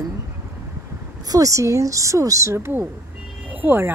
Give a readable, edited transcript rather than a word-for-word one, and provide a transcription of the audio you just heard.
复行数十步，豁然。